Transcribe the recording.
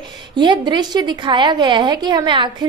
यह दृश्य दिखाया गया है कि हमें आखिर।